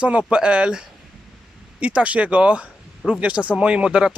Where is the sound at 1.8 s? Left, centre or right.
Right.